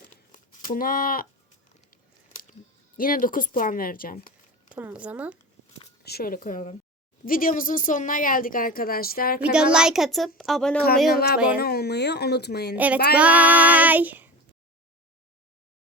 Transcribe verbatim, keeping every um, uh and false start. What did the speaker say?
Buna yine dokuz puan vereceğim. Tamam o zaman. Şöyle koyalım. Videomuzun sonuna geldik arkadaşlar. Kanala, Video like atıp abone olmayı unutmayın. kanala abone olmayı unutmayın. Evet, Bye bye. bye.